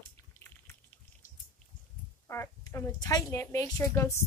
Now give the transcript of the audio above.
Alright, I'm going to tighten it, make sure it goes.